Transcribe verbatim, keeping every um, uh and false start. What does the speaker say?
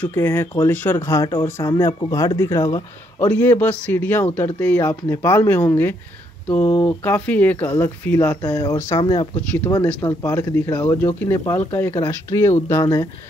चुके हैं कौलेश्वर घाट और सामने आपको घाट दिख रहा होगा और ये बस सीढ़ियाँ उतरते ही आप नेपाल में होंगे तो काफ़ी एक अलग फील आता है। और सामने आपको चितवन नेशनल पार्क दिख रहा होगा जो कि नेपाल का एक राष्ट्रीय उद्यान है।